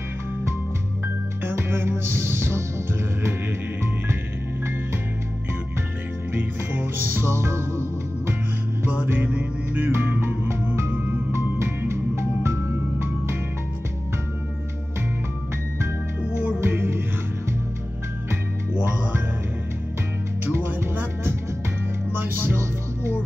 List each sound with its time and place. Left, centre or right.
1.0 s music: right
6.7 s music: right
7.2 s music: right
8.8 s music: right
9.8 s music: right
11.9 s music: right
16.2 s music: right
20.4 s music: right